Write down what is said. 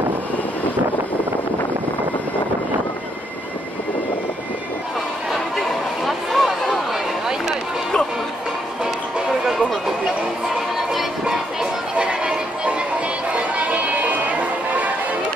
これが5分。